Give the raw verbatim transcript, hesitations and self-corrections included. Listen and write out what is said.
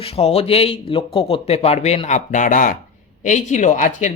সহজেই লক্ষ্য করতে পারবেন আপনারা। এই ছিল আজকের।